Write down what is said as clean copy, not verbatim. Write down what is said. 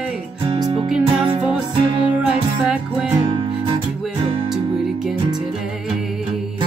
We've spoken out for civil rights back when, and we will do it again today.